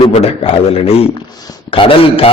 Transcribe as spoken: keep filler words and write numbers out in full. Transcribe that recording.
ஈடுபட்ட காதலனை கடல்.